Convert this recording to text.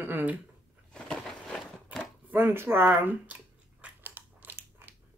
French fry.